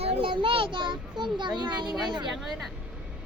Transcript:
แล้วแม่จะขึ้นยังไง นี่ไงนี่ไงเสียงเลยน่ะ